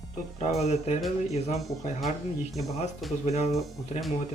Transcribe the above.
Тут правили Тирели і в замку Хайгарден їхнє багатство дозволяло утримувати.